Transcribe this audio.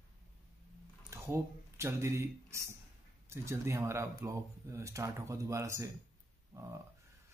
Hope जल्दी से जल्दी हमारा ब्लॉग स्टार्ट होगा दोबारा से।